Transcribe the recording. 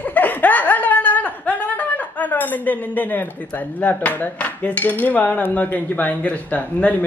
വേണ്ട വേണ്ട വേണ്ട വേണ്ട വേണ്ട വേണ്ട വേണ്ട വേണ്ട, എന്റെ തന്നെ അടുത്ത് തല്ലാട്ടോ. ഇവിടെ ചെമ്മീൻ വാങ്ങണം എന്നൊക്കെ എനിക്ക് ഭയങ്കര ഇഷ്ടമാണ്. എന്നാലും.